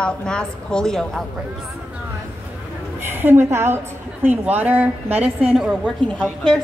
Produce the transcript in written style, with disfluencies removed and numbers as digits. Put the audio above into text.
Mass polio outbreaks. And without clean water, medicine, or a working healthcare